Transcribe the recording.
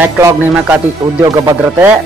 Backlog ನೇಮಕಾತಿ, ಉದ್ಯೋಗ ಭದ್ರತೆ.